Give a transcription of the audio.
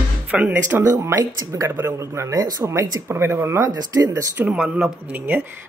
Friend, next வந்து mic check பண்ணி காட்ட போகிறேன் உங்களுக்கு நான். So mic check பண்ண என்ன பண்ணால் ஜஸ்ட்டு இந்த சுவிட்ச் ஒன்று பண்ணால் போதும். நீங்கள்.